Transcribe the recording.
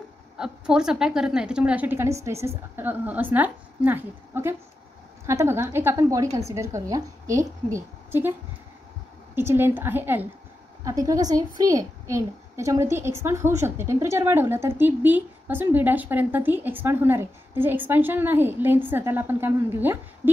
Force apply करत नाही, त्याच्यामुळे अशा ठिकाणी स्ट्रेसेस असणार नाहीत. ओके, आता बघा, एक आपण बॉडी कन्सिडर करूया AB. ठीक आहे, तिची लेंथ आहे एल. आता इकडे कसं आहे, फ्री आहे एंड, त्याच्यामुळे ती एक्सपांड होऊ शकते. टेम्परेचर वाढवलं तर ती बी पासून बी डॅशपर्यंत ती एक्सपांड होणार आहे. ते जे एक्सपान्शन आहे लेंथचं, त्याला आपण काय म्हणून घेऊया? डी.